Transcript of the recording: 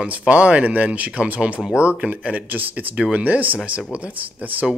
Fine. And then she comes home from work and it's doing this. And I said, well, that's so